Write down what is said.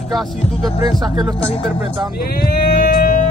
Casi tú te piensas que lo estás interpretando.